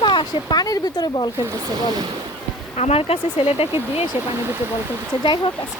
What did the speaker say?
সে পানির ভিতরে বল খেলতেছে, বলেন। আমার কাছে ছেলেটাকে দিয়ে সে পানির ভিতরে বল খেলতেছে। যাই হোক, আজকে।